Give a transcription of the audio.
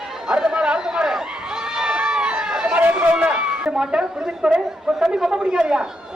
அடுத்த மாடு, அடுத்த மாடு, அடுத்த மாடு ஏத்துக்கோ உள்ள. மாட்டை குருவித்துறை தம்பி கொம்ப பிடிக்காதியா.